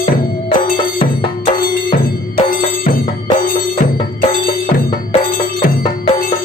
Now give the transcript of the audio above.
(no speech)